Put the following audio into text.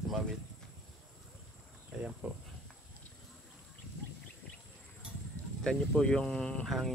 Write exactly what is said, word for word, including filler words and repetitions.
Tumawid. Ayan po. Kita niyo po yung hangin.